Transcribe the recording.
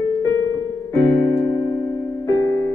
(no speech)